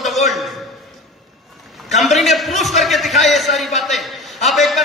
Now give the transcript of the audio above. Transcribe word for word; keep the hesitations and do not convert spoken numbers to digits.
The world. Company ने proof करके दिखाई ये सारी बातें। आप एक बार।